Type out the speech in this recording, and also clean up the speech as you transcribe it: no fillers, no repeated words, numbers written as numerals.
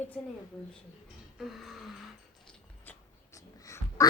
Yeteneği böyle bir şey.